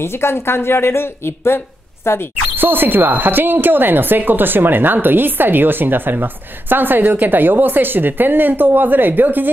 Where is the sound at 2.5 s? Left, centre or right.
Right.